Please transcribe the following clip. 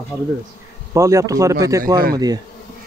Bakabiliriz. Bal yaptıkları petek var mı diye.